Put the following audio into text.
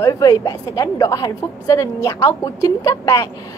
Bởi vì bạn sẽ đánh đổ hạnh phúc gia đình nhỏ của chính các bạn.